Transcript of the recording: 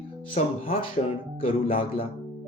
संभाषण करू लागला.